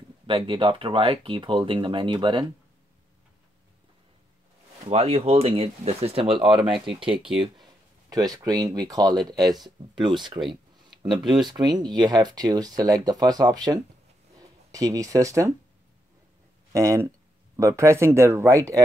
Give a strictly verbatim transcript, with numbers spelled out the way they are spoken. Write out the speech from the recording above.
Back the adapter wire, keep holding the menu button. While you're holding it, the system will automatically take you to a screen. We call it as blue screen. On the blue screen, you have to select the first option, T V system, and by pressing the right